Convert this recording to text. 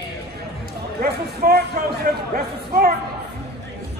Wrestle smart, Joseph. Wrestle smart.